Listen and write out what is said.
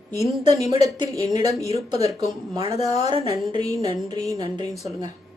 இந்த நிமிடத்தில் என்னிடம் இருப்பதற்கும் மனதார நன்றி நன்றி நன்றின்னு சொல்லுங்க.